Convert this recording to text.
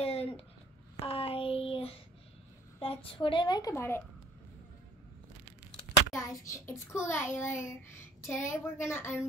And that's what I like about it. Guys, it's Cool Guy Eli here. Today we're gonna